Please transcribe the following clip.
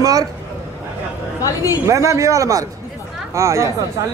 Mark ma'am, ये वाला mark. हाँ या।